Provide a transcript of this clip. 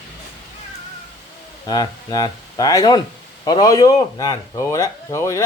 นั่น ไปนู่น เขารออยู่ นั่น โทรแล้ว โทรอีกแล้ว